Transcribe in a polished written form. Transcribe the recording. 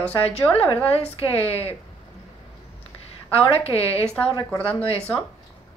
O sea, yo la verdad es que ahora que he estado recordando eso,